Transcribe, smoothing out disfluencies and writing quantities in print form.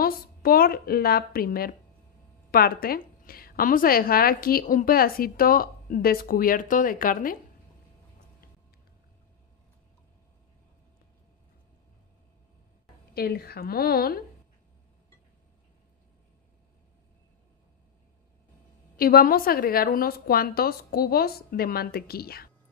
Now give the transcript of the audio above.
Por la primer parte. Vamos a dejar aquí un pedacito descubierto de carne. El jamón. Y vamos a agregar unos cuantos cubos de mantequilla.